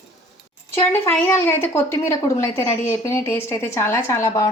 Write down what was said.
చూడండి, ఫైనల్గా అయితే కొత్తిమీర కుడుములు అయితే రెడీ అయిపోయినాయి. టేస్ట్ అయితే చాలా చాలా బాగుంటుంది.